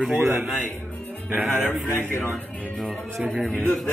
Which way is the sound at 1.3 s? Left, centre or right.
Right.